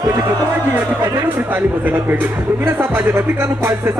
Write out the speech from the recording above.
Eu tô aqui fazendo freestyle, você vai perder. Domina essa base, vai ficar no quase, cê.